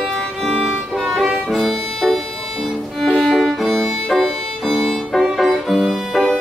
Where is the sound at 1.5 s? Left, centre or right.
Centre.